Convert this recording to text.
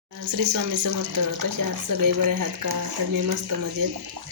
श्री स्वामी समर्थ. कसे आहात सगळे? बरे आहात का? तर मी मस्त मजेत.